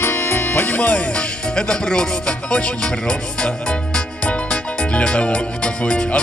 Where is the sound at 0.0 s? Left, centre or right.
Left.